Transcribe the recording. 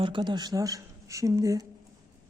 Arkadaşlar, şimdi.